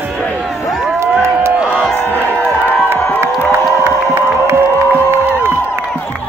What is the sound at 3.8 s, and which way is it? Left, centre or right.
Crowd, right.